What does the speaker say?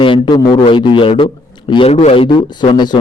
83522500.